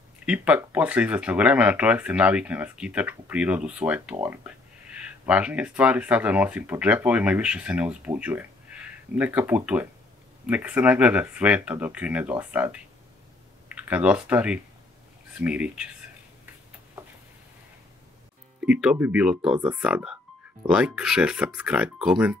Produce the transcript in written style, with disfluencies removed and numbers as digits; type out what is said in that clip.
Ipak, posle izvesnog vremena čovek se navikne na skitačku prirodu svoje torbe. Važnije stvari sada nosim po džepovima i više se ne uzbuđujem. Neka putuje, neka se nagleda sveta dok joj ne dosadi. Kad ostari, smirit će se. I to bi bilo to za sada. Like, share, subscribe, comment.